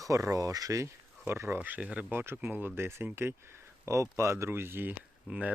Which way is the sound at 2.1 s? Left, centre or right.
Right.